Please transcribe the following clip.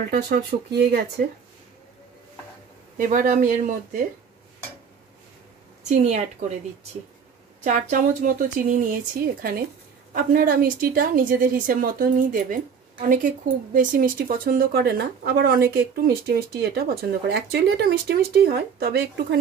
জলটা সব শুকিয়ে গেছে। এবার আমি এর মধ্যে চিনি অ্যাড করে দিচ্ছি। 4 চামচ মতো চিনি নিয়েছি এখানে। আপনারা মিষ্টিটা নিজেদের হিসেব মতনই দেবেন। অনেকে খুব বেশি মিষ্টি পছন্দ করে না, আবার অনেকে একটু মিষ্টি মিষ্টি এটা পছন্দ করে। অ্যাকচুয়ালি এটা মিষ্টি মিষ্টি হয়, তবে একটুখানি।